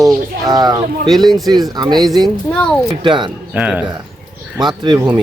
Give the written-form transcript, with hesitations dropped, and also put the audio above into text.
Feelings is amazing. No. Return. হ্যাঁ। মাতৃভূমি।